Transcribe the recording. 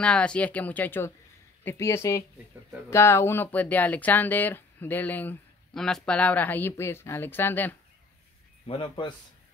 Nada, así es que muchachos, despídese cada uno pues de Alexander, denle unas palabras ahí pues, Alexander. Bueno, pues.